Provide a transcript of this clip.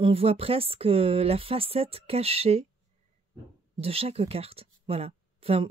On voit presque la facette cachée de chaque carte. Voilà. Enfin,